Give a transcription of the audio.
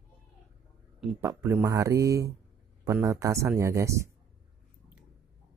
45 hari penetasan ya guys.